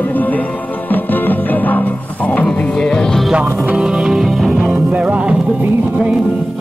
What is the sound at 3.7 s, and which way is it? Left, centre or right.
Music, centre.